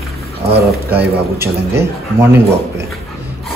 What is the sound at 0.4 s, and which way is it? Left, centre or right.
Speech, right.